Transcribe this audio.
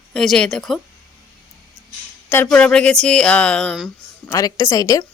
এই যে দেখো। তারপর আমরা গেছি আরেকটা সাইডে।